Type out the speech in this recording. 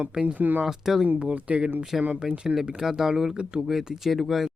Pension mustering പൂർത്തിയാക്കിയിട്ടും ക്ഷേമ pension ലഭിക്കാത്ത ആളുകൾക്ക് തുക എത്തിച്ചേരുക.